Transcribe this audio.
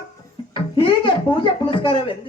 ಹೀಗೆ ಪೂಜೆ ಪುನಸ್ಕಾರವೆಂದು.